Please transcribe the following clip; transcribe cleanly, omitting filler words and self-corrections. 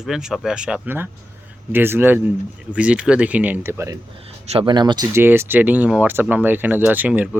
আসবেন, শপে আসে আপনারা ড্রেসগুলো ভিজিট করে দেখে নিয়ে নিতে পারেন। শপের নাম হচ্ছে JS trading. WhatsApp number এখানে দেওয়া আছে, মিরপুর।